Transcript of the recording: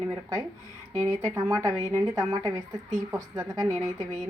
మిరపకాయ. నేనైతే టమాటా వేయనండి, టమాటా వేస్తే తీపి వస్తుంది, అందుకని నేనైతే వేయను.